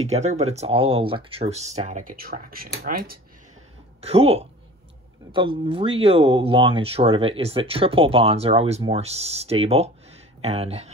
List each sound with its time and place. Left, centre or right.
0.0 s speech: right
4.0 s speech: right